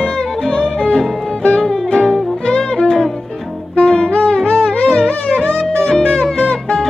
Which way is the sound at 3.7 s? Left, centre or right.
Left.